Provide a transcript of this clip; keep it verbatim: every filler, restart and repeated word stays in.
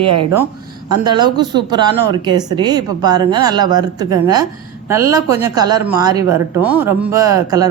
ஆகிடும். அந்த அளவுக்கு சூப்பரான ஒரு கேசரி. இப்போ பாருங்கள், நல்லா வறுத்துக்கோங்க. நல்லா கொஞ்சம் கலர் மாறி வரட்டும். ரொம்ப கலர்.